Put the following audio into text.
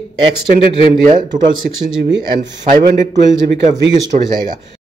Extended RAM दिया, total 16 GB and 512 GB का big storage आएगा।